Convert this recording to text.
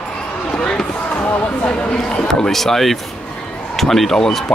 Probably save $20 by